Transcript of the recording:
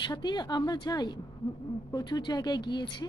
সাথে আমরা যাই, প্রচুর জায়গায় গিয়েছি।